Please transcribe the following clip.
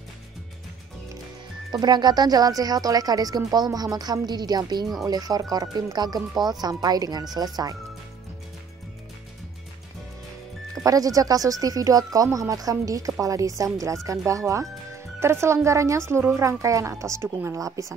Pemberangkatan jalan sehat oleh Kades Gempol Muhammad Hamdi didampingi oleh Forkopimka Gempol sampai dengan selesai. Kepada jejakasustv.com, Muhammad Hamdi, Kepala Desa, menjelaskan bahwa terselenggaranya seluruh rangkaian atas dukungan lapisan